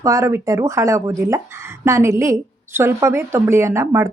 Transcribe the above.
ವಾರವಿಟ್ಟರೂ ಹಾಳಾಗೋದಿಲ್ಲ. ನಾನಿಲ್ಲಿ ಸ್ವಲ್ಪವೇ ತಂಬುಳಿಯನ್ನು ಮಾಡ್ತಾ.